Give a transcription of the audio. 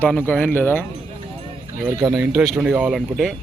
తనుక ఏం లేదా? ఎవరికైనా ఇంట్రెస్ట్ ఉండి కావాలనుకుంటే.